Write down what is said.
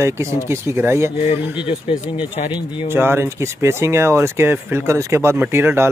21 inch की इसकी गहराई है। ये रिंग की जो स्पेसिंग है 4 इंच दी हुई। 4 इंच की स्पेसिंग है और इसके फिल कर इसके बाद मटेरियल डाल।